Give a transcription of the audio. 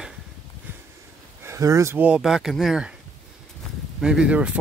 There is wall back in there. Maybe they were.